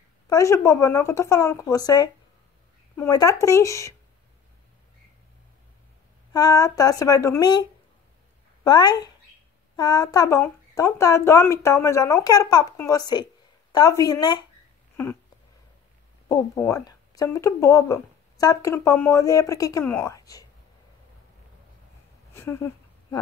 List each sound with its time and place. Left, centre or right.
0.3 s speech: centre
6.3 s speech: centre
8.6 s speech: centre
16.3 s speech: centre
22.3 s speech: centre